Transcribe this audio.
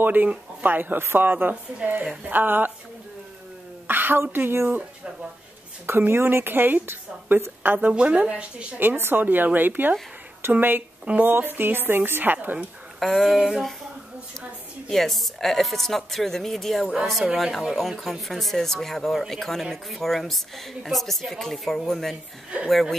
By her father. How do you communicate with other women in Saudi Arabia to make more of these things happen? Yes, if it's not through the media, we also run our own conferences. We have our economic forums, and specifically for women, where we